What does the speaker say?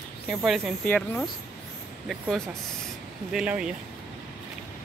Que me parecen tiernos de cosas de la vida.